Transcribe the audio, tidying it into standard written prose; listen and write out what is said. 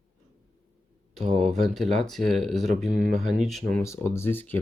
To wentylację zrobimy mechaniczną z odzyskiem.